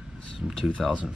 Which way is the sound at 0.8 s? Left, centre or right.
Centre.